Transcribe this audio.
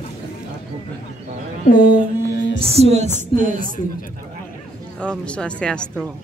Om Swastiastu. Om Swastiastu.